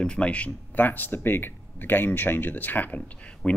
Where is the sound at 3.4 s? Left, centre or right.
Centre.